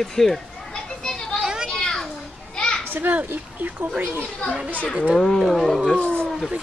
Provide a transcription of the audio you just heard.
Here. Isabel, you cover it. You wanna see the Oh, that's the